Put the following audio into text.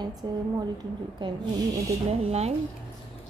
Semua ditunjukkan. Ini adalah line.